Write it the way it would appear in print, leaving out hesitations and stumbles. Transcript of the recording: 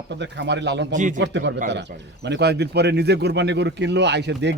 আপনাদের খামারে লালন পালন করতে পারবে তারা। মানে কয়েকদিন পরে নিজে কোরবানি গরু কিনলো, আইসে।